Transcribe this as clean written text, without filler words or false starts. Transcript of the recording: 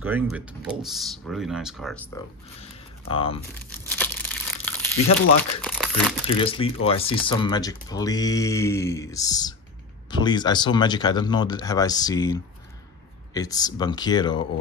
Going with Bulls. Really nice cards though. We had luck previously. Oh, I see some magic. Please. Please. I saw magic. I don't know. Have I seen? It's Banchero.